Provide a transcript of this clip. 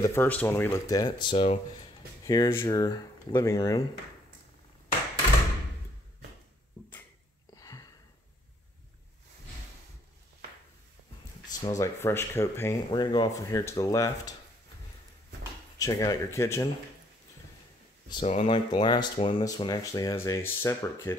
The first one we looked at, so here's your living room. It smells like fresh coat paint. We're gonna go off from here to the left. Check out your kitchen. So unlike the last one, this one actually has a separate kitchen.